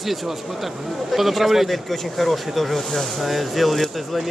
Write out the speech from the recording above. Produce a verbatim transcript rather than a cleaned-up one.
Здесь у вас вот так, по направлению. Модельки очень хорошие тоже вот, сделали это из.